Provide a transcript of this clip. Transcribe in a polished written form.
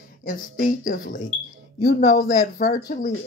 Instinctively, you know that virtually